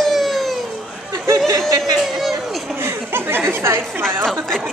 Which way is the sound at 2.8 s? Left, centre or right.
Right.